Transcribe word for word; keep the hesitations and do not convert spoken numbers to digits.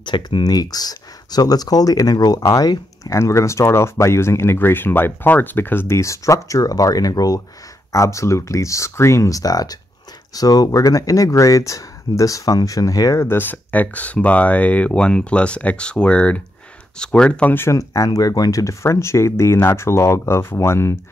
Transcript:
techniques. So let's call the integral I, and we're gonna start off by using integration by parts because the structure of our integral absolutely screams that. So we're gonna integrate this function here, this x by one plus x squared squared function, and we're going to differentiate the natural log of one.